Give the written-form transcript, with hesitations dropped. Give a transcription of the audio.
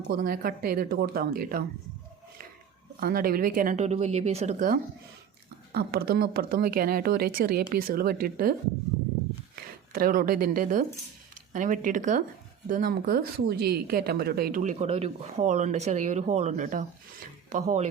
നമുക്കൊന്നിങ്ങനെ cut ചെയ്തിട്ട് കൊടുത്താൽ മതി കേട്ടോ. ആ നടുവിൽ വെക്കാനായിട്ട് ഒരു വലിയ പീസ് എടുക്കുക. അപ്പുറത്തും ഇപ്പുറത്തും വെക്കാനായിട്ട് ഒരേ ചെറിയ പീസുകൾ വെട്ടിയിട്ട് ഇത്രയേ ഉള്ളൂ ഇതിന്റെ ഇത്. അങ്ങനെ വെട്ടിയെടുക്കുക. ഇത് നമുക്ക് സൂചി കയറ്റാൻ പറ്റും കേട്ടോ. ഇതിന്റെ ഉള്ളിൽ കൂടെ ഒരു ഹോളുണ്ട്, ചെറിയൊരു ഹോളുണ്ട് കേട്ടോ. അപ്പോൾ ഹോളിൽ